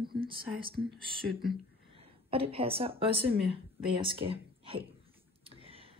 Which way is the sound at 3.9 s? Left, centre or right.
Centre.